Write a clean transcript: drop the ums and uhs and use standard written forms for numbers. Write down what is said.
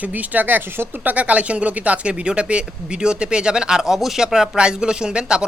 120 টাকা, 170 টাকার কালেকশনগুলো কিন্তু আজকের ভিডিওতে পেয়ে যাবেন। আর অবশ্যই আপনারা প্রাইসগুলো শুনবেন, তারপর।